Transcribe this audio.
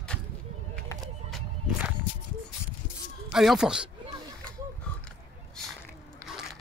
Allez, en force.